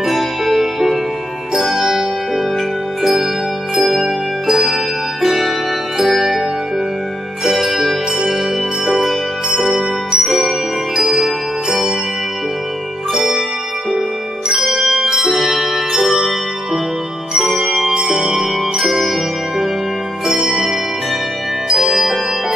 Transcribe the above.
(no speech)